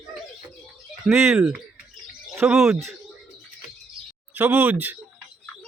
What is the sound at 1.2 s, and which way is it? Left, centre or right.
Speech, centre.